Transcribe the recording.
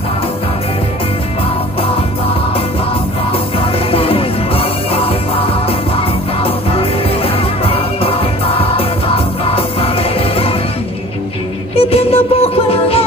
一点都不会。